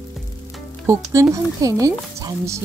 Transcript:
볶은 황태는 잠시